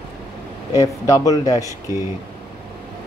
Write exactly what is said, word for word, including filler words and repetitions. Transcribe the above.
F double dash k.